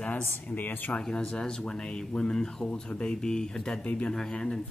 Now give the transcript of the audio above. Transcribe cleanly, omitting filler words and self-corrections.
Azaz, in the airstrike in Azaz, when a woman holds her baby, her dead baby on her hand and